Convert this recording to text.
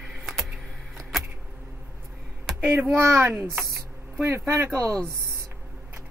Eight of Wands, Queen of Pentacles.